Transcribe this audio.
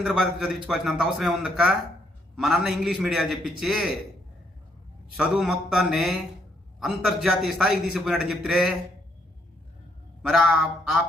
భారతి చదివించుకోవాల్సినంత అవసరం ఏముందక్క? మా నాన్న ఇంగ్లీష్ మీడియాలు చెప్పించి చదువు మొత్తాన్ని అంతర్జాతీయ స్థాయికి తీసుకుపోయినాడని చెప్తే మరి ఆ.